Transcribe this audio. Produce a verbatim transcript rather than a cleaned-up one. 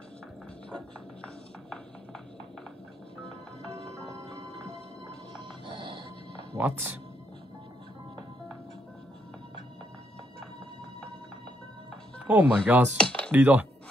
What? Oh my god, đi rồi.